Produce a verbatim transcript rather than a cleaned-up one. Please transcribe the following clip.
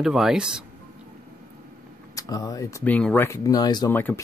Device. Uh, it's being recognized on my computer.